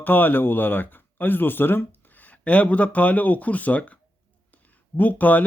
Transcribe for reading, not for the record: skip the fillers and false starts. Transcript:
Kale olarak. Aziz dostlarım, eğer burada kale okursak bu kale.